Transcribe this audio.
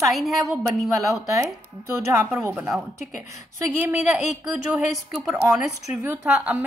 Sign है वो बनी वाला होता है, तो जहाँ पर वो बना हो, ठीक है। सो ये मेरा एक जो है इसके ऊपर ऑनेस्ट रिव्यू था। अब मैं